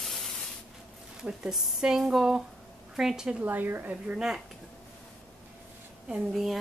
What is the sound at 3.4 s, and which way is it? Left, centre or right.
Speech, right.